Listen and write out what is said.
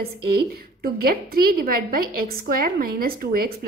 8 to get 3 divided by x square minus 2x.